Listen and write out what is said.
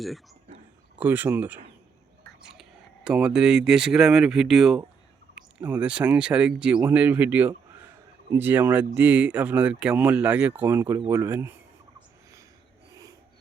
খুবই সুন্দর। তো আমাদের এই দেশ গ্রামের ভিডিও, আমাদের সাংসারিক জীবনের ভিডিও যে আমরা দিই, আপনাদের কেমন লাগে কমেন্ট করে বলবেন।